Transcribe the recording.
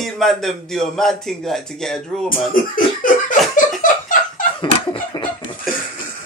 Man them do a mad thing like to get a draw, man.